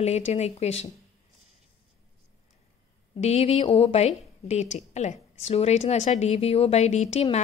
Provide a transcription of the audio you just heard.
Relate ചെയ്യുന്ന equation dVO by dt അല്ലേ? Slew rate എന്ന് വെച്ചാൽ dVO by dt.